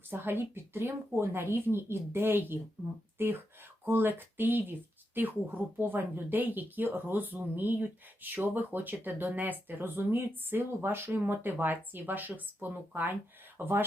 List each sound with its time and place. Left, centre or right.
0.1 s speech: right